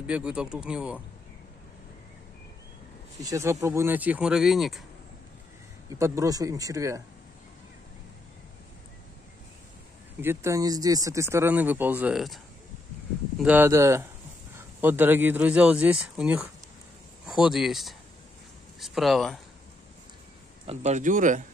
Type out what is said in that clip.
Бегают вокруг него. Сейчас попробую найти их муравейник и подброшу им червя. Где-то они здесь, с этой стороны выползают. Да, да. Вот, дорогие друзья, вот здесь у них вход есть. Справа от бордюра.